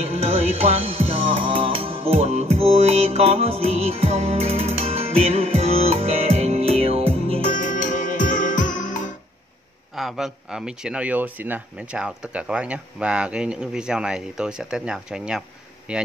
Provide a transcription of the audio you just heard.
Nơi quán trọ buồn vui có gì không, biên thư kể nhiều nhé. Vâng, Minh Chiến Audio xin mến chào tất cả các bác nhé. Và những cái video này thì tôi sẽ test nhạc cho anh em. Thì anh